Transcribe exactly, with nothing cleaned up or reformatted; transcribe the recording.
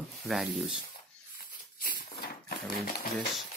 values. I will just